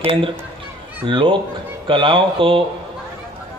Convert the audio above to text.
केंद्र लोक कलाओं को।